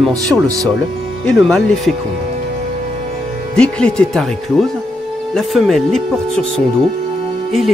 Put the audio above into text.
Sur le sol et le mâle les féconde. Dès que les têtards éclosent, la femelle les porte sur son dos et les